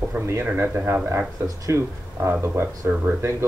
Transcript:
From the internet to have access to the web server. It then